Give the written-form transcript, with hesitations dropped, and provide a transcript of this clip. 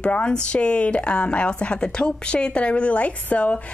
Bronze shade. I also have the taupe shade that I really like. So